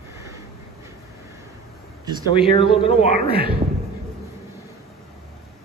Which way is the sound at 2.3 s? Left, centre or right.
Centre.